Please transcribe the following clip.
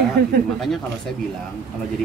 Gitu. Makanya kalau saya bilang, kalau jadi